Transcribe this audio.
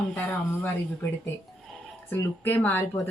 ఉంటారు అమ్మవారు ఇవి పెడితే, అసలు లుక్కే మారిపోతుంది.